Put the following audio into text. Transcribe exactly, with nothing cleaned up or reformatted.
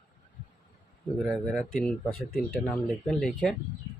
ঘুরে ঘুরে তিন পাশে তিনটে নাম লিখবেন, লিখে।